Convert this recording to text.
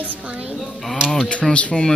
It's fine. Oh, Transformer.